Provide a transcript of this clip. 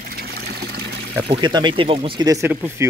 É porque também teve alguns que desceram pro fio.